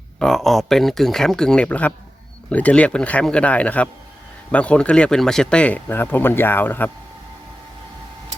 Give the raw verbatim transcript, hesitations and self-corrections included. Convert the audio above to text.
ก็ออกเป็นกึ่ง clamp กึ่งเหน็บแล้วครับ หรือจะเรียกเป็น clamp ก็ได้นะครับ บางคนก็เรียกเป็น machete นะครับ เพราะมันยาวนะครับ